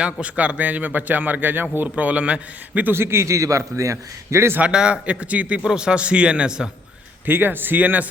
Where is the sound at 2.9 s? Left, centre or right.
Right.